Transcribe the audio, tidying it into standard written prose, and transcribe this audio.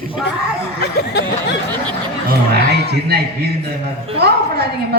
வாய் சின்ன பீதுன்ற மாதிரி. கோவப்படாதீங்க.